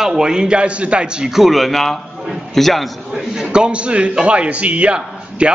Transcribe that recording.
我应该是带几库仑啊？就这样子。公式的话也是一样。